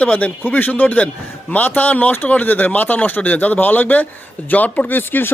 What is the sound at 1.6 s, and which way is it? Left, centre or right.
Speech, left.